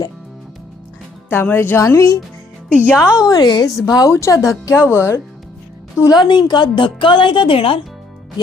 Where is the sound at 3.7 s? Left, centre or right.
Left.